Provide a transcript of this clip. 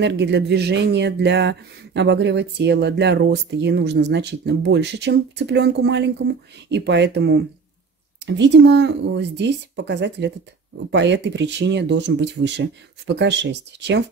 Энергии для движения, для обогрева тела, для роста ей нужно значительно больше, чем цыпленку маленькому. И поэтому, видимо, здесь показатель этот по этой причине должен быть выше в ПК-6, чем в